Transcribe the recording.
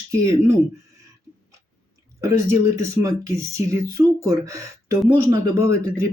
Ну, розділити смаки сіль і цукор, то можна додати.